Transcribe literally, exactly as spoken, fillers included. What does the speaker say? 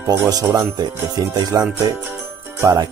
Poco de sobrante de cinta aislante para